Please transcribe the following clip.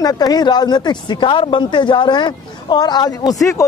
न कहीं राजनीतिक शिकार बनते जा रहे हैं और आज उसी को।